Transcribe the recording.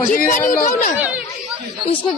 उसको।